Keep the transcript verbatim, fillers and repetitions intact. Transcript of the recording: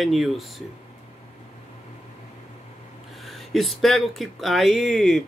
Nilce. Espero que aí.